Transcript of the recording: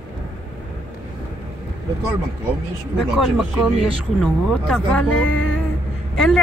בכל מקום יש שכונות של בכל מקום עשירים. יש שכונות, אבל אין.